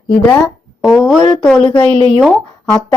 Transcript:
இத ஒவ்வொரு தொழுகையிலையும்.